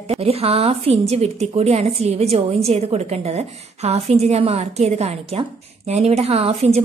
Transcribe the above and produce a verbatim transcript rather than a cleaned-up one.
ഒരു half inch വിടുത്തി കൂടിയാണ് sleeve join ചെയ്ത് കൊടുക്കേണ്ടത്. ഹാഫ് ഇഞ്ച് ഞാൻ മാർക്ക് ചെയ്ത് കാണിക്കാം. ഞാനിവിടെ ഹാഫ് ഇഞ്ച്.